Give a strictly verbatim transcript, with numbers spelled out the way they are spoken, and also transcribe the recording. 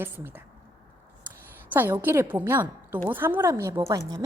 되겠습니다. 자, 여기를 보면 또 사물함 위에 뭐가 있냐면.